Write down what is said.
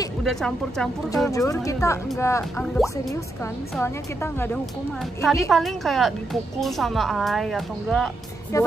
Udah campur-campur. Jujur kita nggak anggap serius kan, soalnya kita nggak ada hukuman. Tadi paling kayak dipukul sama Ai atau enggak. Ya.